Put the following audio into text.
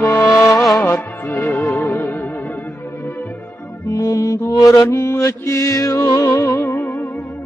Vatte, nun duorme cchiù.